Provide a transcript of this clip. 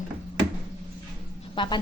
Papan.